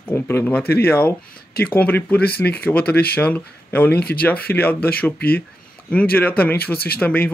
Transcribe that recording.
comprando material, que comprem por esse link que eu vou estar deixando. É o link de afiliado da Shopee. Indiretamente vocês também